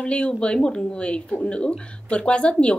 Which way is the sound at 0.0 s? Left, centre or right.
Centre.